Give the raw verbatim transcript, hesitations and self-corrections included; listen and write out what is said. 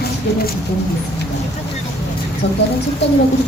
시대를 작동하겠습니다. 정가는 첫 단이라고.